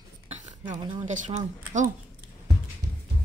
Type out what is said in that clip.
No, that's wrong. Oh.